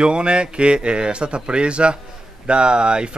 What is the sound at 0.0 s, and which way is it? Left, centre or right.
Speech, right.